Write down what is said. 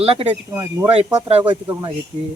ಎಲ್ಲ ಕಡೆ ಅತಿಕ್ರಮಣ ಐತಿ. 120ರಾಗ ಅತಿಕ್ರಮಣ ಆಗೈತಿ.